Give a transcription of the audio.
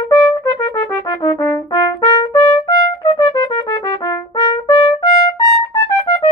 (no speech)